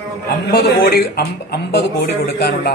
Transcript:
50 കോടി കൊടുക്കാനുള്ള.